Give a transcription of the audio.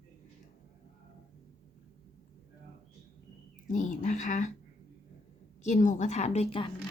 นี่นะคะ กินหมูกระทะด้วยกัน